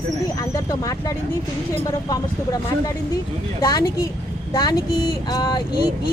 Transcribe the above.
అందరితో మాట్లాడింది, film chamber of కామర్స్తో కూడా మాట్లాడింది. దానికి ఈ